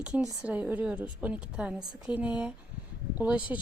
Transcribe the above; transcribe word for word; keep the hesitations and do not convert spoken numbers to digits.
İkinci sırayı örüyoruz. on iki tane sık iğneye ulaşacağız.